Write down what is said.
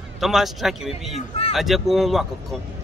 Tó bá strike mi bí yìí, a jẹ́ pé wọ́n wà kankan.